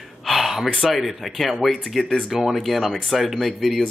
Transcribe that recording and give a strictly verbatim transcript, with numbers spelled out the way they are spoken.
I'm excited. I can't wait to get this going again. I'm excited to make videos.